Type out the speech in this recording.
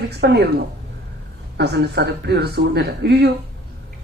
Fix பண்ணியிருந்தோம். நான் சொன்னேன், சார், இப்படி ஒரு சூழ்நிலை. ஐயோ.